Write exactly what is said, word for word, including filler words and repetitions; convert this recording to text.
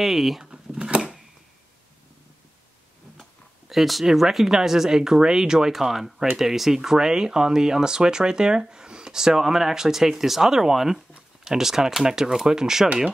It's, it recognizes a gray Joy-Con right there. You see gray on the on the Switch right there. So I'm gonna actually take this other one and just kinda connect it real quick and show you.